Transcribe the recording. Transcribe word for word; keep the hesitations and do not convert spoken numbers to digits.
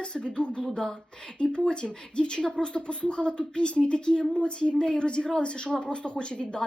В собі дух блуда. І потім дівчина просто послухала ту пісню, і такі емоції в неї розігралися, що вона просто хоче віддати.